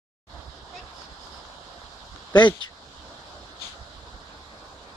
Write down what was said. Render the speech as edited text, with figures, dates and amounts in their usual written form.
Teď.